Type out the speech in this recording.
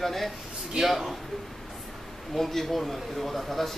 がね、いや、モンティホールの言ってることは正しい。